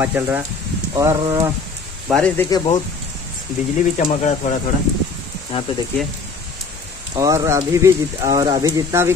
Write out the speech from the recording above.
चल रहा है और बारिश देखिए बहुत, बिजली भी चमक रहा है थोड़ा थोड़ा यहाँ पे देखिए। और अभी जितना भी।